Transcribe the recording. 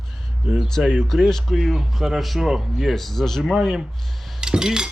Цією кришкою. Хорошо, є, зажимаємо. І